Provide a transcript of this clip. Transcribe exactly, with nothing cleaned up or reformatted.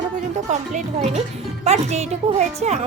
পর্যন্ত কমপ্লিট হয়নি, বাট যেইটুকু হয়েছে।